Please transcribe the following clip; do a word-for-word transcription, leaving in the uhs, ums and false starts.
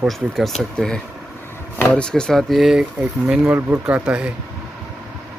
भी कर सकते हैं। और इसके साथ ये एक मैनुअल बुक आता है।